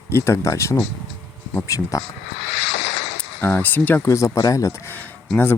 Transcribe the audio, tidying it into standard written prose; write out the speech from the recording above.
І так далі. Ну, в общем, так. Всім дякую за перегляд. Не